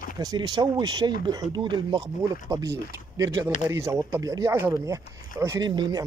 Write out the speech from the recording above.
فيصير يسوي الشيء بحدود المقبول الطبيعي، يرجع للغريزة أو الطبيعي اللي هي 10% 20%.